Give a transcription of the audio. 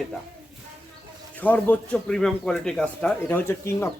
এটা সর্বোচ্চ premium quality গাছটা, এটা হচ্ছে কিং অফ।